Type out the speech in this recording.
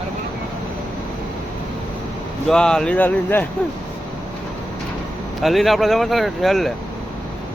જો આ લીધા લીધા જાય, આ લીધા આપણે જવાનું છે એટલે.